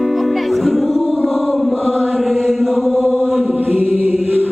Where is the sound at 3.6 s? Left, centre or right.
Right.